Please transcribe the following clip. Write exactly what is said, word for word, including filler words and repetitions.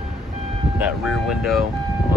That rear window.